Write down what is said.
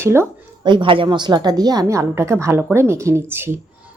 ছিল, ওই ভাজা মশলাটা দিয়ে আমি আলুটাকে ভালো করে মেখে নিচ্ছি।